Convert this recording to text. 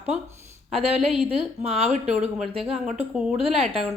അപ്പോൾ അതേപോലെ ഇത് മാവ് ഇട്ട് കൊടുക്കുമ്പോഴത്തേക്ക് അങ്ങോട്ട് കൂടുതലായിട്ട് അങ്ങോട്ട്.